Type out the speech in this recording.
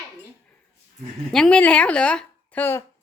ยังไม่แล้วเหรอเธอ?